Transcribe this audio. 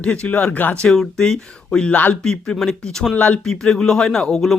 উঠেছিল, আর গাছে উঠতেই ওই লাল পিঁপড়ে, মানে পিছন লাল পিঁপড়েগুলো হয় না, ওগুলো।